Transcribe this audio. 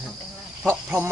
เพราะ